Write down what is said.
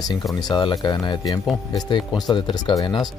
Sincronizada la cadena de tiempo. Este consta de tres cadenas.